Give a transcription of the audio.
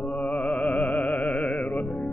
Terre.